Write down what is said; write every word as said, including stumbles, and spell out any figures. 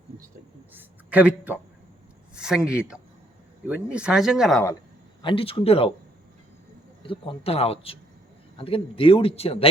కవిత్వం, సంగీతం ఇవన్నీ సహజంగా రావాలి. అంటించుకుంటే రావు, ఏదో కొంత రావచ్చు. అందుకని దేవుడిచ్చిన.